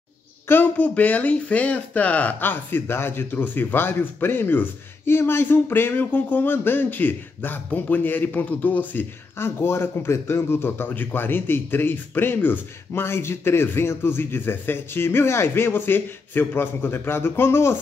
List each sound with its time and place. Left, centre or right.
0.5 s speech: left